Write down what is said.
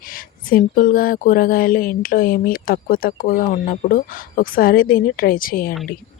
సింపుల్గా కూరగాయలు ఇంట్లో ఏమీ తక్కువ తక్కువగా ఉన్నప్పుడు ఒకసారి దీన్ని ట్రై చేయండి.